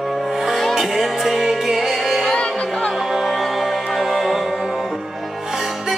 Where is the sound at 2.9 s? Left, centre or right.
Centre.